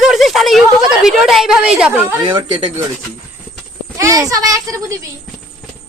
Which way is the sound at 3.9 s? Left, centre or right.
Centre.